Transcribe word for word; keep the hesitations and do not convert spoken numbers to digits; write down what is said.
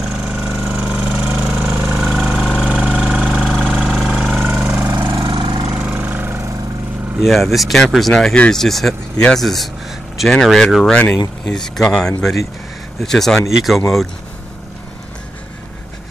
Yeah, this camper's not here. He's just, he has his generator running. He's gone, but he it's just on eco mode.